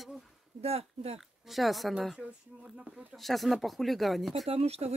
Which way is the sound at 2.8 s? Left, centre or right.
Centre.